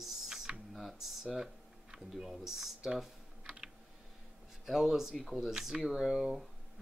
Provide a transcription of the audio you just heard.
Not set, then do all this stuff. If L is equal to 0,